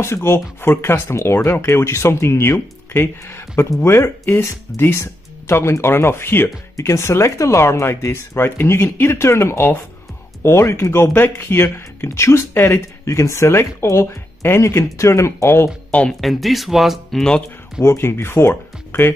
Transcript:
Also go for custom order, okay, which is something new, okay? But where is this toggling on and off? Here, you can select alarm like this, right? And you can either turn them off, or you can go back here, you can choose edit, you can select all, and you can turn them all on. And this was not working before, okay?